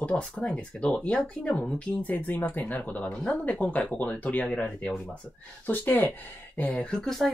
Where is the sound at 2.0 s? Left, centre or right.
Left.